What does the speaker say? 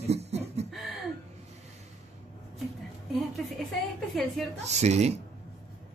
Ese es especial, ¿cierto? Sí.